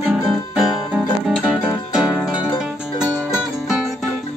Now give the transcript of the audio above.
(no speech)